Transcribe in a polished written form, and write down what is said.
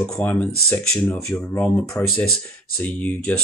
Requirements section of your enrollment process. So you just